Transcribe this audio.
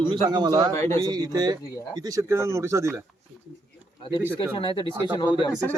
तुम्ही सांगा मला, तुम्ही इथे किती शेतकऱ्यांना नोटिसा दिल्या? आता डिस्कशन आहे तर डिस्कशन होऊ द्या. किती?